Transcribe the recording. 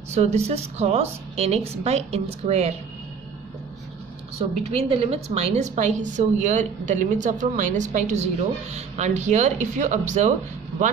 So this is cos nx by n square. So between the limits minus pi, so here the limits are from minus pi to 0, and here if you observe 1